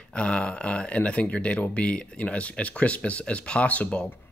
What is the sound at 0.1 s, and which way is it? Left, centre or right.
Speech, left.